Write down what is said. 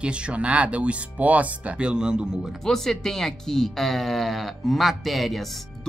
Questionada ou exposta pelo Nando Moura. Você tem aqui matérias.